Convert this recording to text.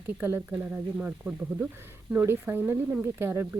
Colour ಕಲರಾಗಿ ಮಾಡಿಕೊಡ್ಬಹುದು. ನೋಡಿ, finally ನಮಗೆ carrot.